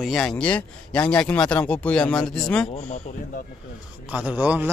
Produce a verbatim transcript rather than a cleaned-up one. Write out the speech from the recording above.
Yangi, yangi akkumulyator ham qo'yib qo'yganman dedingizmi? Bor, motor endi atmosferadan chiqdi. Qadrdonlar.